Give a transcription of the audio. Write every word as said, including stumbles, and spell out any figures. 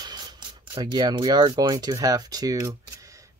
Again, we are going to have to